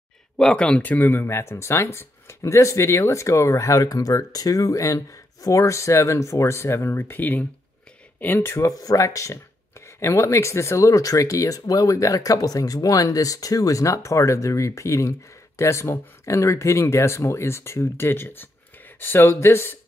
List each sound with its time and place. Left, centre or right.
0.4 s speech: centre
0.9 s speech: left
8.6 s speech: left